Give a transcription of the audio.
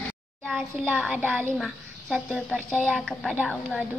Pancasila ada 5. 1. Percaya kepada Allah.